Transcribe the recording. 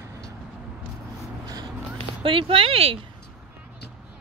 What are you playing?